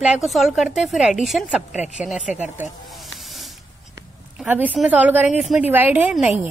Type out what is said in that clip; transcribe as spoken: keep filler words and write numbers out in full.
को सॉल्व करते हैं, फिर एडिशन सब्ट्रैक्शन ऐसे करते हैं। अब इसमें सॉल्व करेंगे, इसमें डिवाइड है नहीं है।